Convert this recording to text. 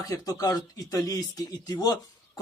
Як то кажуть, італійський, і тіво.